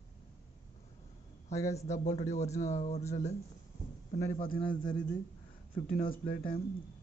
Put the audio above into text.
Hi guys, the போல்ட்டுடைய original. பின்னாடி பார்த்தீங்கன்னா இது தெரியுது, 15 hours play time.